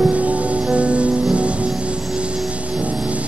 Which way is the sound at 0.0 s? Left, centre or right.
Right.